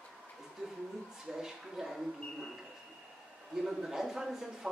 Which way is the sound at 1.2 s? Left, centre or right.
Centre.